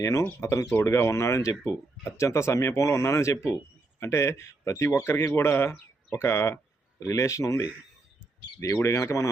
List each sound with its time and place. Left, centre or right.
0.0 s speech: left
8.7 s speech: left